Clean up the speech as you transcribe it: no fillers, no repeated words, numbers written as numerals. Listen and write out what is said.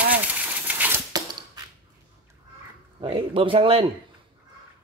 Đấy, bơm xăng lên.